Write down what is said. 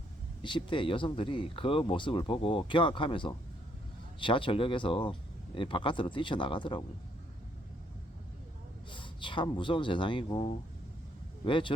20대 여성들이 그 모습을 보고 경악하면서 지하철역에서 바깥으로 뛰쳐나가더라고요. 참 무서운 세상이고 왜